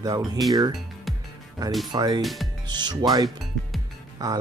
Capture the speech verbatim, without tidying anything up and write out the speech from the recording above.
Down here, and if I swipe uh,